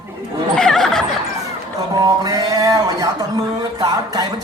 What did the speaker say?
ก็บอกแล้วว่าอย่าเอาตอนมืด ตาไก่มัน